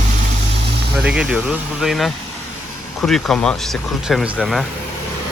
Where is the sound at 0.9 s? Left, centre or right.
Centre.